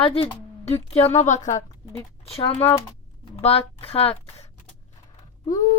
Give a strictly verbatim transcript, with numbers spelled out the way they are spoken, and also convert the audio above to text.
Hadi dükkana bakak. Dükkana bakak.